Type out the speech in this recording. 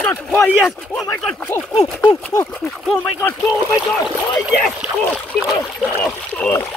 Oh yes! Oh my God! Oh, oh, oh, oh, oh my God! Oh my God! Oh yes! Oh, oh, oh, oh.